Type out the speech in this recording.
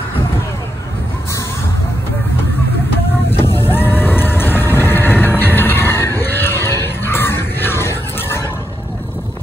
(no speech)